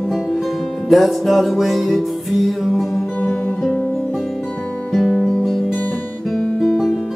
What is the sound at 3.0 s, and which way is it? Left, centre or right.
Music, left.